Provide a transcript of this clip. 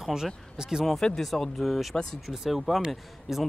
Étrangers. Parce qu'ils ont en fait des sortes de, je sais pas si tu le sais ou pas, mais ils ont